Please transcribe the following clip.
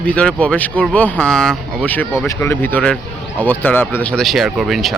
ভিতরে প্রবেশ করব। অবশ্যই প্রবেশ করলে ভিতরের অবস্থাটা আপনাদের সাথে শেয়ার করবো ইনশাআল্লাহ।